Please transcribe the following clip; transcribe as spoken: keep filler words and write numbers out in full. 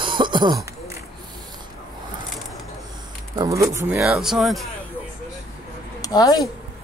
Have a look from the outside. Hey?